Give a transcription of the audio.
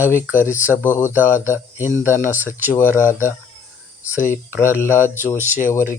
ನವೀಕರಿಸಬಹುದಾದ ಇಂಧನ ಸಚಿವರಾದ ಶ್ರೀ ಪ್ರಹ್ಲಾದ್ ಜೋಶಿ ಅವರಿಗೆ.